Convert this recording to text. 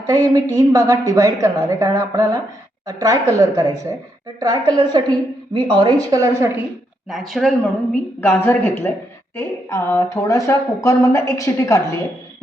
आता हे मी तीन भागात डिवाईड करणार आहे, कारण आपल्याला ट्राय कलर करायचं आहे. तर ट्राय कलरसाठी मी ऑरेंज कलरसाठी नॅचरल म्हणून मी गाजर घेतलं आहे. ते थोडंसं कुकरमधनं एक शिटी काढली आहे.